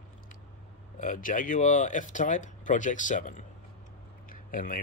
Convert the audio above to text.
Jaguar F-Type Project 7. And they